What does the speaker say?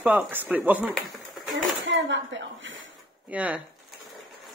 Box, but it wasn't. Let me tear that bit off. Yeah.